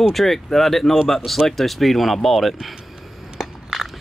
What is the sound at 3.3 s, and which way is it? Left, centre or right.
Crushing, centre.